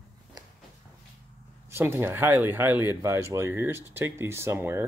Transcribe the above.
Something I highly, highly advise while you're here is to take these somewhere.